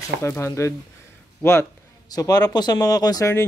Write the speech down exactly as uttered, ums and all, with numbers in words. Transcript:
five hundred watt. So para po sa mga concern.